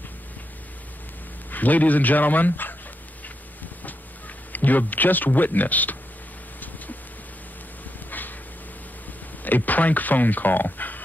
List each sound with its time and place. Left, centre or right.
1.5 s speech: left
4.5 s speech: left
9.4 s speech: left